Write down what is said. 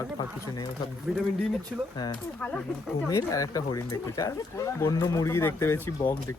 ফাক কিছু নেই, সব ভিটামিন ডি নিচ্ছিল। হ্যাঁ, কুমির আর একটা হরিণ দেখতে পেয়েছি, আর বন্য মুরগি দেখতে পেয়েছি, বক দেখতে।